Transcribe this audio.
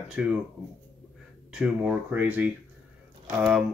Two more crazy.